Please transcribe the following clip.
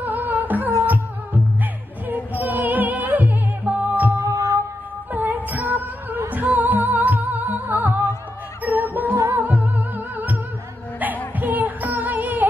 คำที่พี่ บอกมาช้ำชอกระบม พี่ให้